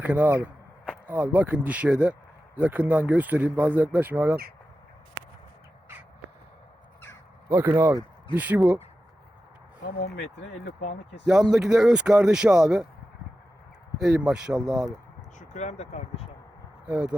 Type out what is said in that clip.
Bakın abi. Abi bakın dişiye de. Yakından göstereyim. Fazla yaklaşma abi. Bakın abi. Dişi bu. Tam 10 metre 50 puanı kesin. Yanındaki de öz kardeşi abi. Ey maşallah abi. Şu krem de kardeş abi. Evet.